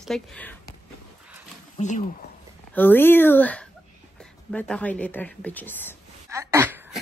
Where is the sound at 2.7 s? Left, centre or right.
Centre.